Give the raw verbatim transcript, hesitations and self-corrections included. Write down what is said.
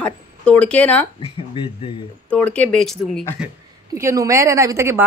तोड़ के ना बेच देंगे। तोड़ के बेच दूंगी, क्योंकि नुमेर है ना अभी तक।